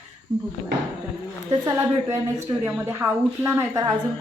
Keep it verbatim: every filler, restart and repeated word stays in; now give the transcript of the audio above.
भूक लागली त्याला. तर चला, भेटूया नेक्स्ट व्हिडिओमध्ये. हा उठला नाही तर अजून.